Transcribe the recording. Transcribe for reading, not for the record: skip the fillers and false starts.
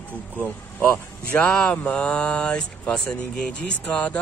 Como? Ó, jamais faça ninguém de escada.